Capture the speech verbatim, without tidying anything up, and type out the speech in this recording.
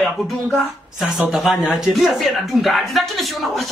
Ya kudunga. Sasa utafanya aje? Pia pia nadunga aje, lakini si unawasha.